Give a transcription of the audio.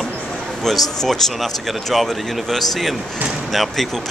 Was fortunate enough to get a job at a university, and now people